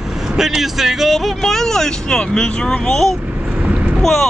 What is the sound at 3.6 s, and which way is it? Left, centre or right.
Vehicle, right.